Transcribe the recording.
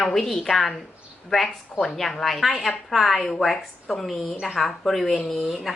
วิธีการ wax ขนอย่างไร ให้ apply wax ตรงนี้นะคะ บริเวณนี้นะคะ